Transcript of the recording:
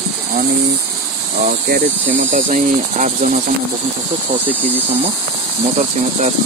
अनि क्यारेज क्षमता चाहिँ 8 जनासम्म बोक्न सक्छ, 600 केजीसम्म। मोटर क्षमता।